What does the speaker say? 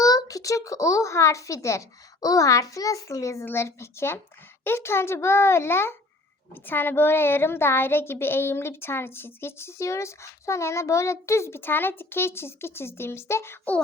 Bu küçük U harfidir. U harfi nasıl yazılır peki? İlk önce böyle bir tane böyle yarım daire gibi eğimli bir tane çizgi çiziyoruz. Sonra yana böyle düz bir tane dikey çizgi çizdiğimizde U.